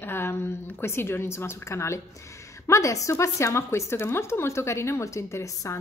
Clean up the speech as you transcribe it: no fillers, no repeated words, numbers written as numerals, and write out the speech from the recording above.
Questi giorni, insomma, sul canale. Ma adesso passiamo a questo che è molto molto carino e molto interessante.